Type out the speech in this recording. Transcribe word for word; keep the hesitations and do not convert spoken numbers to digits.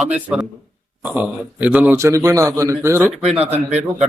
రామేశ్వరం. ఆ, ఇతను చనిపోయిన అతని పేరు? చనిపోయిన అతని పేరు.